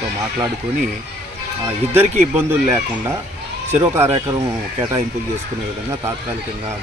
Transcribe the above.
మాట్లాడుకొని ఇద్దరికీ ఇబ్బందులు లేకుండా చెరొక అరెకరం కేటాయింపులు చేసుకునే విధంగా తాత్కాలికంగా.